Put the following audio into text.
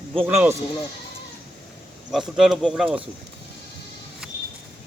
বকনা বাছুর, বাছুরটা হলো বকনা বাছুর।